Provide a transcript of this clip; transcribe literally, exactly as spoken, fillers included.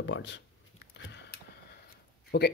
Parts. Okay.